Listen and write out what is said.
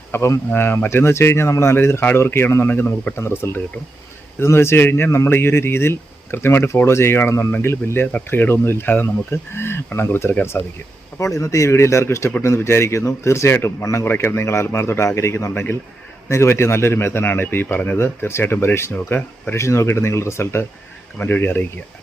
അപ്പം മറ്റേന്ന് വെച്ച് കഴിഞ്ഞാൽ നമ്മൾ നല്ല രീതിയിൽ ഹാർഡ് വർക്ക് ചെയ്യണമെന്നുണ്ടെങ്കിൽ നമുക്ക് പെട്ടെന്ന് റിസൾട്ട് കിട്ടും. ഇതെന്ന് വെച്ച് കഴിഞ്ഞാൽ നമ്മൾ ഈ ഒരു രീതിയിൽ കൃത്യമായിട്ട് ഫോളോ ചെയ്യുകയാണെന്നുണ്ടെങ്കിൽ വലിയ തട്ടുകേടൊന്നും ഇല്ലാതെ നമുക്ക് വണ്ണം കുറച്ചെടുക്കാൻ സാധിക്കും. അപ്പോൾ ഇന്നത്തെ ഈ വീഡിയോ എല്ലാവർക്കും ഇഷ്ടപ്പെട്ടെന്ന് വിചാരിക്കുന്നു. തീർച്ചയായിട്ടും വണ്ണം കുറയ്ക്കാൻ നിങ്ങൾ ആത്മാർത്ഥമായിട്ട് ആഗ്രഹിക്കുന്നുണ്ടെങ്കിൽ നിങ്ങൾക്ക് പറ്റിയ നല്ലൊരു മെത്തഡാണ് ഇപ്പോൾ ഈ പറഞ്ഞത്. തീർച്ചയായിട്ടും പരീക്ഷിച്ച് നോക്കുക. പരീക്ഷിച്ച് നോക്കിയിട്ട് നിങ്ങൾ റിസൾട്ട് കമൻറ്റ് വഴി അറിയിക്കുക.